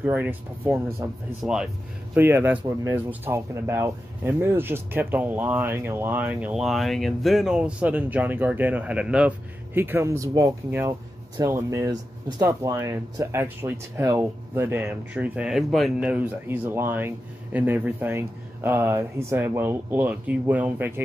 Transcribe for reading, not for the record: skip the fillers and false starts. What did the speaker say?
Greatest performance of his life. But yeah, that's what Miz was talking about. And Miz just kept on lying and lying and lying. And then all of a sudden, Johnny Gargano had enough. He comes walking out telling Miz to stop lying, to actually tell the damn truth. And everybody knows that he's lying and everything. He said, well, look, you went on vacation.